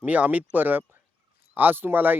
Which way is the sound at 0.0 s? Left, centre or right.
Right.